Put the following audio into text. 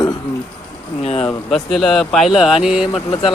बसलेलं पाहिलं आणि म्हटलं चला.